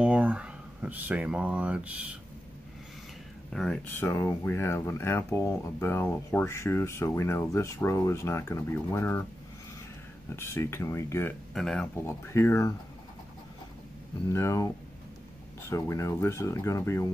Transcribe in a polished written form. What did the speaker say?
Same odds. All right, so we have an apple, a bell, a horseshoe, so we know this row is not going to be a winner. Let's see, can we get an apple up here? No. So we know this isn't going to be a